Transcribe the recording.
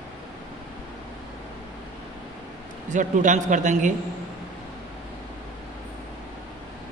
इसका 2 टाइम्स कर देंगे।